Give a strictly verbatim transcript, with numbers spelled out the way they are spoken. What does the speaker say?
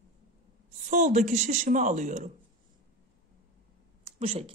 Soldaki şişimi alıyorum. Bu şekilde.